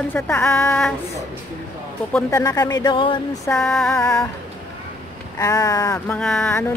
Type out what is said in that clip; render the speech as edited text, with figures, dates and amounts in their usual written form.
Sa taas. Pupunta na kami doon sa mga ano.